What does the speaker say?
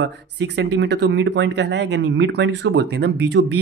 6 centimetre तो mid point कहलाएगा नहीं। मिड पॉइंट किसको बोलते हैं, एकदम बीचों बीच।